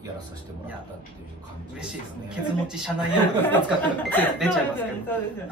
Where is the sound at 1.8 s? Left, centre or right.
Centre.